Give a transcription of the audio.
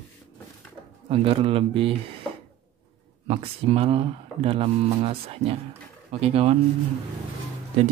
agar lebih maksimal dalam mengasahnya. Oke kawan, jadi.